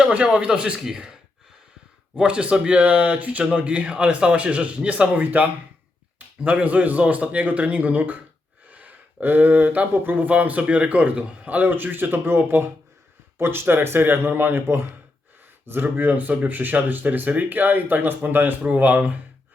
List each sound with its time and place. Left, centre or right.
0.1 s speech: centre
2.1 s speech: centre